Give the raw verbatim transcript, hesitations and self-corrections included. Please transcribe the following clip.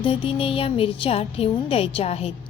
पद्धतीने या मिरच्या ठेवून द्यायच्या आहेत.